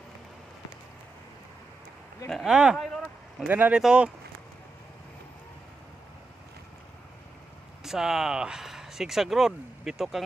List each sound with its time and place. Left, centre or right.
2.4 s speech: centre
2.8 s a sound: centre
3.4 s speech: right
3.7 s speech: centre
7.8 s speech: centre